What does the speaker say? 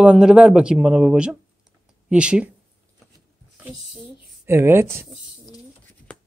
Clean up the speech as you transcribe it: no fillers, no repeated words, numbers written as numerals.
Olanları ver bakayım bana babacığım. Yeşil. Yeşil. Evet. Yeşil.